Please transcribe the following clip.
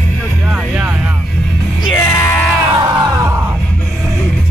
Yeah. Yeah!